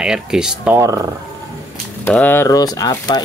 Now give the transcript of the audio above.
RG Store. Terus apa